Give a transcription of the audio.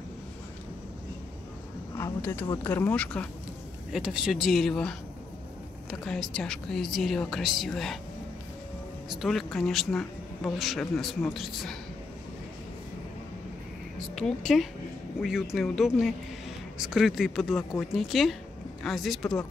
А вот эта вот гармошка, это все дерево. Такая стяжка из дерева красивая. Столик, конечно, волшебно смотрится. Стулки уютные, удобные, скрытые подлокотники. А здесь подлокотники.